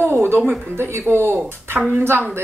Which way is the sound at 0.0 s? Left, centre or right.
Right.